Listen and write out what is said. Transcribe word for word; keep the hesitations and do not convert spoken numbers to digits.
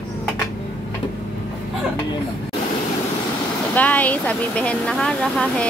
तो गाइस अभी बहन नहा रहा है।